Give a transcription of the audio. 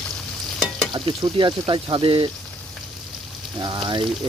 আজকে ছুটি আছে, তাই ছাদে।